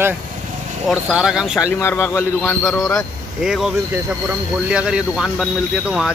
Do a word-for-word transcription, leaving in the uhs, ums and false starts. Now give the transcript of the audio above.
और सारा काम शालीमार बाग वाली दुकान पर हो रहा है। एक ऑफिस केशवपुरम खोल लिया, अगर ये दुकान बंद मिलती है तो वहाँ।